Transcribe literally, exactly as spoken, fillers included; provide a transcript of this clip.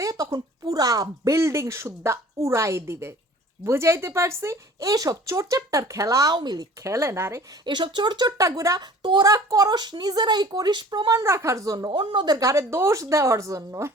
তখন পুরা বিল্ডিং সুদ্ধা উড়াই দিবে। বুঝাইতে পারছি? এইসব চোরচাট্টার খেলা আওয়ামী লীগ খেলে না রে। এসব চোরচোট্টা গুড়া তোরা করস, নিজেরাই করিস প্রমাণ রাখার জন্য, অন্যদের ঘাড়ে দোষ দেওয়ার জন্য।